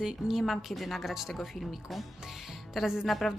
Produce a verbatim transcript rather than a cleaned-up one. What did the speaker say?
Nie mam kiedy nagrać tego filmiku. Teraz jest naprawdę